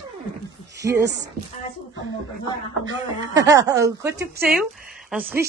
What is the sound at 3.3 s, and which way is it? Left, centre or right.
A woman's voice, centre.